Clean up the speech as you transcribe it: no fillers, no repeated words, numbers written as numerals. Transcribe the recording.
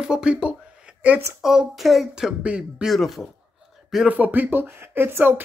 Beautiful people, it's okay to be beautiful. Beautiful people, it's okay.